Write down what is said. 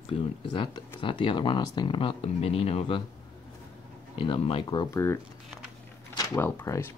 Boon. Is that the other one I was thinking about? The Mini Nova in the Microbrute. Well priced.